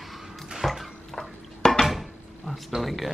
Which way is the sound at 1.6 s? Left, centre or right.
Centre.